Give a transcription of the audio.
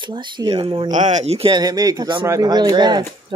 Slushy in the morning. All right, you can't hit me because I'm right behind Grana.